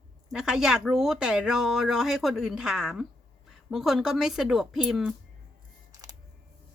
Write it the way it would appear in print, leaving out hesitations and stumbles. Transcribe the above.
นะคะ อยากรู้แต่รอให้คนอื่นถาม บางคนก็ไม่สะดวกพิมพ์